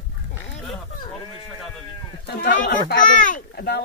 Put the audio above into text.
Dá uma.